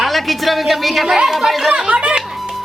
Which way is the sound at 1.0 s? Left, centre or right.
Right.